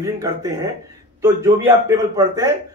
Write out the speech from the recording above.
करते हैं तो जो भी आप टेबल पढ़ते हैं।